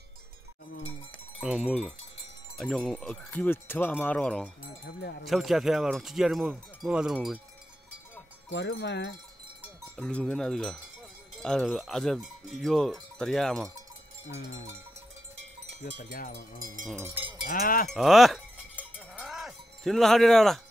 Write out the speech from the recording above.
म अन्यो किबे थेबा आमा आरो आरो। थेब क्या फेया आरो चिकियारे म मात्र म। करेमा। लुजुङदेन आज यो तरिया आमा। यो तरिया आमा। तिन लाख डेरा।